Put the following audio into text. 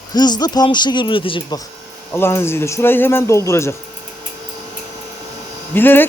Hızlı pamuk şeker üretecek bak. Allah'ın izniyle. Şurayı hemen dolduracak. Bilerek.